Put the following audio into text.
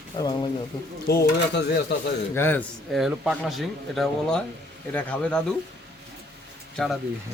বাংলা। ও ওই রাস্তা যে রাস্তা আছে। গ্যাস এ হলো পাকনা সিং, এটা বলা হয়, এটা খাবে দাদু চাটা দিয়ে।